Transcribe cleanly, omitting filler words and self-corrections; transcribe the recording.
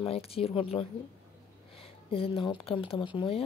معايا كتير والله. نزلنا اهو بكام طماطمايه.